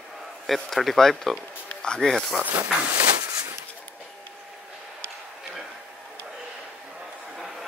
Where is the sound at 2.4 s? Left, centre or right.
Right.